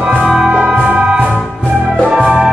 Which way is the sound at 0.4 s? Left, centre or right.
Centre.